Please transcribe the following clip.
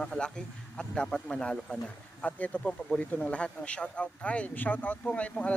Kalaki, at dapat manalo ka na. At ito po ang paborito ng lahat, ang shoutout time. Shoutout po ngayon pong alas